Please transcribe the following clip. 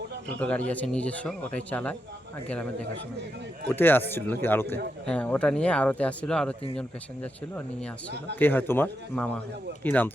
টোটো গাড়ি আছে নিজস্ব, ওটাই চালায় আর গ্রামে দেখাশোনা করে। ওটাই আসছিল নাকি আড়তে? হ্যাঁ, ওটা নিয়ে আড়তে আসছিল, আরও তিনজন প্যাসেঞ্জার ছিল, নিয়ে আসছিল। কে হয় তোমার? মামা হয়। কি নাম?